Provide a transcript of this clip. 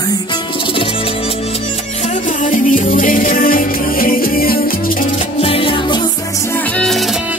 How about if you and I, me and you, bailamos salsa?